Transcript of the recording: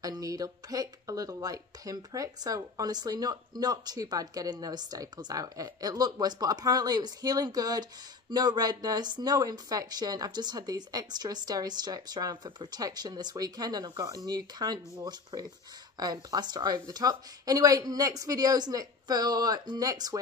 A needle pick, a little like pinprick. So honestly, not too bad getting those staples out. It looked worse, but apparently it was healing good. No redness, no infection. I've just had these extra steri-strips around for protection this weekend, and I've got a new kind of waterproof plaster over the top. Anyway, next video's for next week.